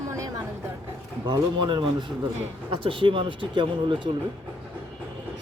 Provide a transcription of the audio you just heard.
মনের মানুষ দরকার। ভালো মনের মানুষের দরকার। হ্যাঁ। আচ্ছা, সেই মানুষটি কেমন হলে চলবে?